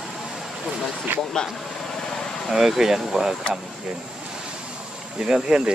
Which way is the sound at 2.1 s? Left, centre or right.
Centre.